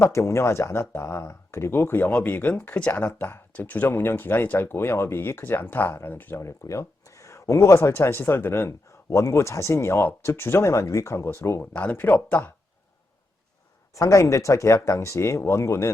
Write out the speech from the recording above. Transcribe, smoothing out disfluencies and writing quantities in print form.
밖에 운영하지 않았다. 그리고 그 영업이익은 크지 않았다. 즉 주점 운영 기간이 짧고 영업이익이 크지 않다라는 주장을 했고요. 원고가 설치한 시설들은 원고 자신 영업, 즉 주점에만 유익한 것으로 나는 필요 없다. 상가임대차 계약 당시 원고는